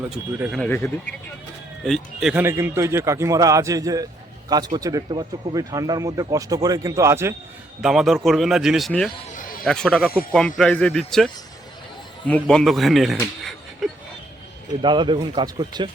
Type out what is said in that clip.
চুপড়িটা এখানে রেখে দিই। এই এখানে কিন্তু এই যে কাকিমারা আছে, এই যে কাজ করছে দেখতে পাচ্ছ, খুবই ঠান্ডার মধ্যে কষ্ট করে কিন্তু আছে, দামাদর করবে না জিনিস নিয়ে। 100 টাকা খুব কম প্রাইসে দিচ্ছে, মুখ বন্ধ করে নিয়ে নেবেন। এই দাদা দেখুন কাজ করছে।